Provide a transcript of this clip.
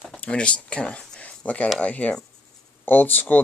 Let me just kind of look at it right here. Old school.